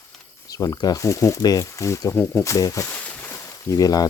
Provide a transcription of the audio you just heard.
สวนก็ฮกๆ แด่ ไฮ่ก็ฮกๆ แด่ครับ มีเวลา